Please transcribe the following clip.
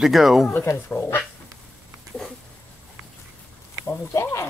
To go. Look at his rolls. What was that?